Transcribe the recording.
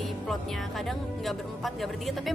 Plotnya kadang nggak berempat, nggak bertiga, tapi.